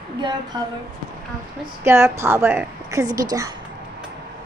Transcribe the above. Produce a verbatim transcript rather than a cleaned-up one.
Girl power altmış. Girl power. Kız gücü.